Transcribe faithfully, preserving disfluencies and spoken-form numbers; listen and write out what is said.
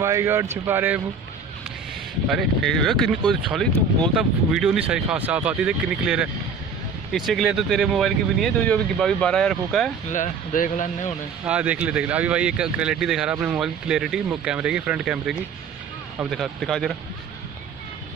My God, छुपा रहे हैं। अरे कितनी छोली तू बोलता वीडियो नहीं सही खास साफ आती, देख कितनी क्लियर है। इससे क्लियर तो तेरे मोबाइल की भी नहीं है, तो जो अभी अभी बारह हज़ार फूका है। ले देख लेने होने। हाँ देख ले देख ले। अभी भाई एक क्लैरिटी दिखा रहा है अपने मोबाइल की क्लैरिटी, कैमरे की, फ्रंट कैमरे की। अब दिखा दिखा जरा।